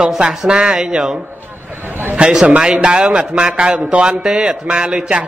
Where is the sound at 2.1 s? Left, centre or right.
Centre.